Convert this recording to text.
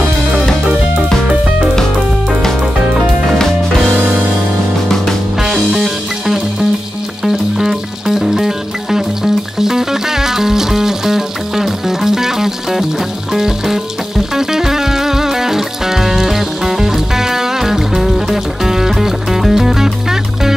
(no speech)